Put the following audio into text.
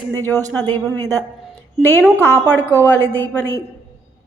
జ్యోత్స్న దీప మీద. నేను కాపాడుకోవాలి దీపని.